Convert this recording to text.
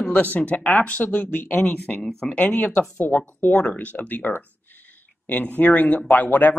Listen to absolutely anything from any of the four quarters of the earth, in hearing by whatever.